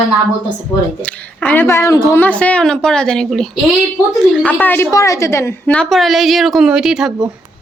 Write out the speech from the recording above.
না বলতেছে পড়াইতে। আরে বা এখন ঘুম আছে, এখন পড়া দেন এগুলি। এই প্রতিদিন আপা এটি পড়াইতে দেন, না পড়াইলে এই যে এরকম হইতেই থাকবো।